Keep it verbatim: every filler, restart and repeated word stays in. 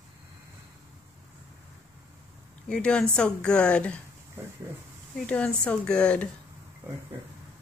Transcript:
You're doing so good. Thank you. You're doing so good. Thank you.